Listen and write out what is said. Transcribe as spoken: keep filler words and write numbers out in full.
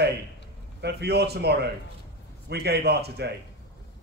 That for your tomorrow, we gave our today.